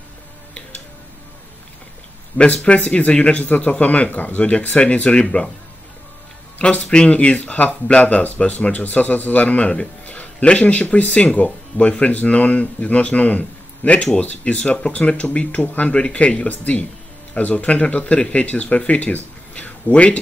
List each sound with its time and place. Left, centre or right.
2.3 s speech: left
6.6 s speech: left
15.9 s speech: left